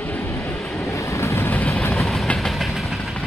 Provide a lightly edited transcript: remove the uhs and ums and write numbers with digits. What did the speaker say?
(no speech)